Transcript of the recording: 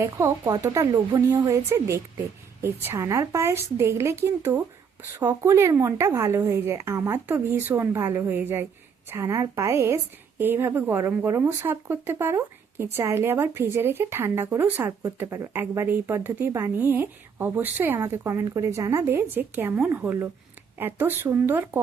দেখো কতটা লোভনীয় হয়েছে দেখতে। এই ছানার পায়েস দেখলে কিন্তু সকলের মনটা ভালো হয়ে যায়, আমার তো ভীষণ ভালো হয়ে যায়। ছানার পায়েস এইভাবে গরম গরমও সার্ভ করতে পারো, কি চাইলে আবার ফ্রিজে রেখে ঠান্ডা করেও সার্ভ করতে পারো। একবার এই পদ্ধতি বানিয়ে অবশ্যই আমাকে কমেন্ট করে জানাবে যে কেমন হলো। এত সুন্দর।